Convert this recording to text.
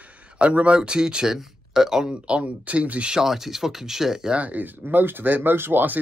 And remote teaching on Teams is shite. It's fucking shit, yeah? It's most of what I see.